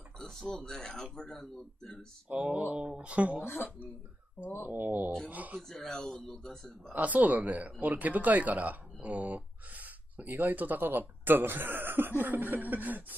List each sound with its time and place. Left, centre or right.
0.4 s speech: centre
2.2 s mantra: right
4.6 s speech: right
5.6 s speech: centre
6.9 s speech: right